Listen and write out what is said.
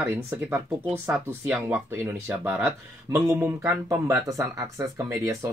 Sekitar pukul 1 siang waktu Indonesia Barat mengumumkan pembatasan akses ke media sosial.